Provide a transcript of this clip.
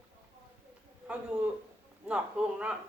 เขาอยู่นอกทุ่งเนาะ